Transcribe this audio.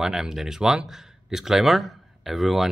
I'm Dennis Wang. Disclaimer, everyone.